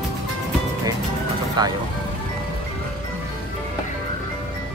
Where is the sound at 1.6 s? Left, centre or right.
Centre.